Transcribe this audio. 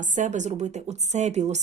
Себе зробити оце.